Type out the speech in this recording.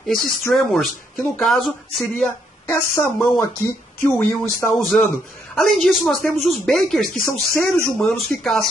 Esses Tremors, que no caso seria essa mão aqui que o Will está usando. Além disso, nós temos os Bakers, que são seres humanos que caçam